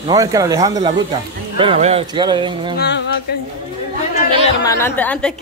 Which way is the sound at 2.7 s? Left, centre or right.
Left.